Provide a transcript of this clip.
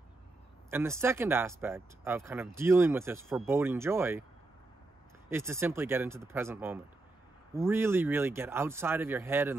And the second aspect of kind of dealing with this foreboding joy is to simply get into the present moment. Really, really get outside of your head and